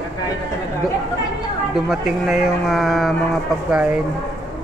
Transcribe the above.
Dumating na yung mga pagkain.